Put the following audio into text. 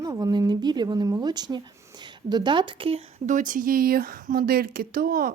Ну, вони не білі, вони молочні. Додатки до цієї модельки, то